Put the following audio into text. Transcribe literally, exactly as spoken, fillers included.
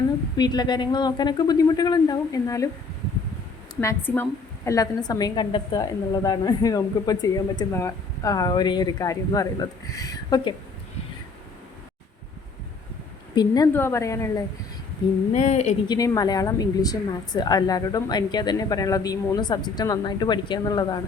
വീട്ടിലെ കാര്യങ്ങൾ നോക്കാനൊക്കെ ബുദ്ധിമുട്ടുകളുണ്ടാവും. എന്നാലും മാക്സിമം എല്ലാത്തിനും സമയം കണ്ടെത്തുക എന്നുള്ളതാണ് നമുക്കിപ്പോൾ ചെയ്യാൻ പറ്റുന്ന ഒരേ ഒരു കാര്യം എന്ന് പറയുന്നത്. ഓക്കെ, പിന്നെ എന്തുവാ പറയാനുള്ളത്? പിന്നെ എനിക്കിനി മലയാളം, ഇംഗ്ലീഷ്, മാത്സ്, എല്ലാവരോടും എനിക്കത് തന്നെ പറയാനുള്ളത്, ഈ മൂന്ന് സബ്ജക്റ്റ് നന്നായിട്ട് പഠിക്കുക എന്നുള്ളതാണ്.